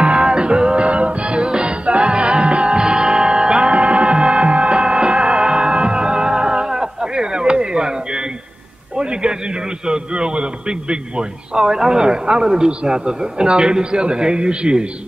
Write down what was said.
Love goodbye. Hey, that was fun, gang. Why don't you guys introduce a girl with a big, big voice? All right, I'll introduce half of her, and I'll introduce the other half. Okay, here she is.